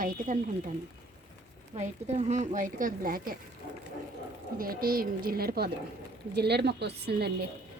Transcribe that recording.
వైట్ది అనుకుంటాను. వైట్ది, వైట్ కాదు, బ్లాకే. ఇదేంటి జిల్లేడు పాదు, జిల్లేడు మొక్క వస్తుందండి.